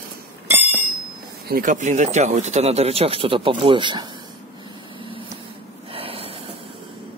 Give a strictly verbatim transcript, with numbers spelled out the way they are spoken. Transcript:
Ни капли не дотягивает. Это надо рычаг что-то побольше.